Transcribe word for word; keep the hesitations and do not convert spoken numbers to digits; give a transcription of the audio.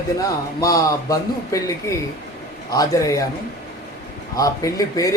మధ్యన మా బంధువు పెళ్ళికి హాజరయ్యాను. ఆ పెళ్ళి పేరు.